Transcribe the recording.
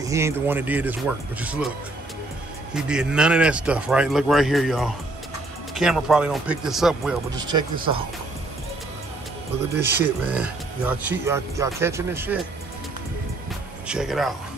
He ain't the one that did this work, but just look. He did none of that stuff, right? Look right here, y'all. Camera probably don't pick this up well, but just check this out. Look at this shit, man. Y'all catching this shit? Check it out.